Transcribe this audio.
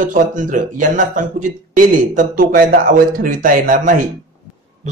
स्वातंत्र्य यांना संकुचित केले तर तो कायदा अवैध ठरविता येणार नाही.